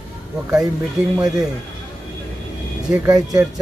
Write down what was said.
व काही मीटिंगमध्ये जे काही चर्चा.